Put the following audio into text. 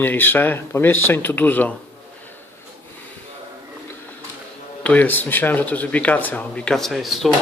Mniejsze. Pomieszczeń tu dużo. Tu jest, myślałem, że to jest ubikacja. Ubikacja jest tu.